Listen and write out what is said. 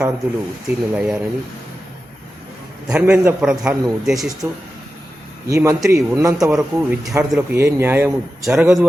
విద్యార్థులు ఉత్తీర్ణులయ్యారని ధర్మేంద్ర ప్రధాన్ను ఉద్దేశిస్తూ, ఈ మంత్రి ఉన్నంత వరకు విద్యార్థులకు ఏ న్యాయము జరగదు.